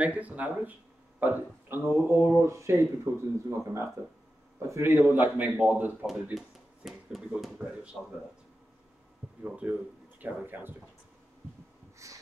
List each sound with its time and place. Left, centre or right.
0.0 s a man's voice: centre; by 4.9 s right
4.9 s a man's voice: right
6.3 s speech: centre
7.5 s speech: centre
9.4 s a man's voice: right
12.0 s snort: right